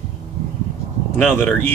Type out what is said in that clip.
Now that our